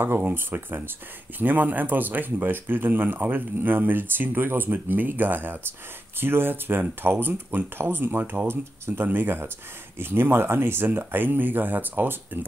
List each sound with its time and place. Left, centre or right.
0.0 s speech: right